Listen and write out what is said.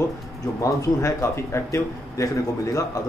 जो मानसून है काफ़ी एक्टिव देखने को मिलेगा।